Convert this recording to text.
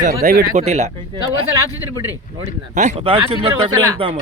Sir, ದಯವಿಟ್ಟು ಕೊಟ್ಟಿಲ್ಲ. ಹೋದ್ಸಲ ಹಾಕ್ಸಿದ್ರಿ ಬಿಡ್ರಿ, ನೋಡಿದ್ ನಾನು. ಮತ್ತೆ ಹಾಕ್ಸಿದ್ಮೇಲೆ ತಗಡಿ ಅಂತ.